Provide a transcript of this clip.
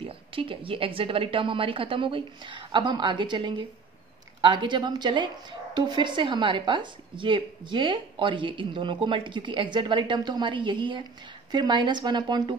दिया, ठीक है। ये XZ वाली टर्म हमारी खत्म हो गई। अब हम आगे चलेंगे। आगे जब हम चले तो फिर से हमारे पास ये और ये, इन दोनों को मल्टी, क्योंकि XZ वाली टर्म तो हमारी यही है। फिर -1/2।